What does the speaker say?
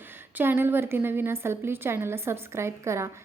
चॅनलवरती नवीन असाल प्लीज चॅनलला सबस्क्राईब करा.